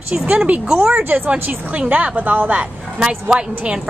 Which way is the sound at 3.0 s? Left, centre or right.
Centre.